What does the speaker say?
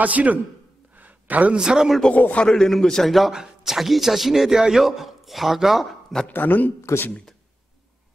사실은 다른 사람을 보고 화를 내는 것이 아니라 자기 자신에 대하여 화가 났다는 것입니다.